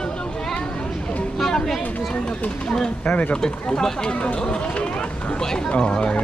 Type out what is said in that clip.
Kakape ako. Gusto ko kape. Kaya may kape. Bumait, ano? Bumait. Oo, oh,